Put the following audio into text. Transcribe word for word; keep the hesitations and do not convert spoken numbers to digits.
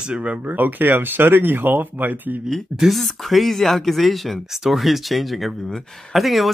Remember? Okay, I'm shutting you off my T V. This is crazy accusation. Story is changing every minute. I think it was.